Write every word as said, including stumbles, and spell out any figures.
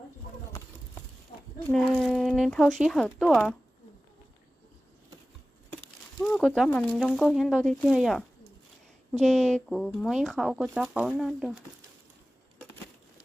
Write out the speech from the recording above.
Nên nên thâu xí hở tua. Cô cháu mình trong cô hiện đâu thì thế à? Dê của mấy khẩu cô cháu cậu nó được.